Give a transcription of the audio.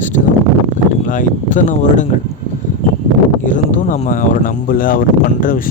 தான், கரெக்டுங்களா? இத்தனை வருடங்கள் இருந்தும் நம்ம அவரை நம்பலை. அவர் பண்ணுற விஷயம்.